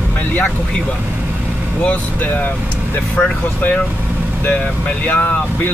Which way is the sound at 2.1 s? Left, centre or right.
Left.